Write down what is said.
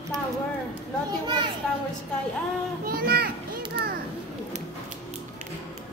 Tower. Lotte World Tower Sky. Ah. 이거.